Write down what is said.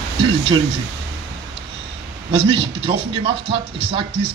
Entschuldigen Sie. Was mich betroffen gemacht hat, ich sage dies